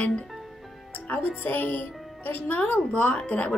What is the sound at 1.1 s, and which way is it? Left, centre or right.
Speech, left.